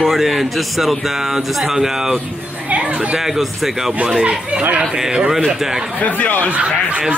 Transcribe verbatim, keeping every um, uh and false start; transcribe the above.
In, just settled down, just hung out. My dad goes to take out money, and we're in the deck. Fifty dollars. And